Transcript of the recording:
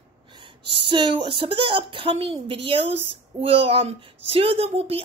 So some of the upcoming videos will, two of them will be